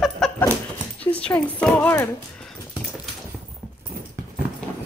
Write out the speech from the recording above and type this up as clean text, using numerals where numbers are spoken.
She's trying so hard.